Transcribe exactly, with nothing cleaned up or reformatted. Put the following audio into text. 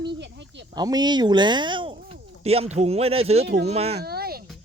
มีเห็ดให้เก็บ เอามีอยู่แล้ว เตรียมถุงไว้ได้ซื้อถุงมา เลย